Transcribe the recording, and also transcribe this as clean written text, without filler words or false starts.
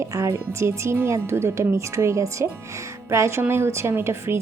আর যে চিনি আর দুধ ওটা মিক্সড হয়ে গেছে। প্রায় সময় হচ্ছে আমি এটা ফ্রিজ।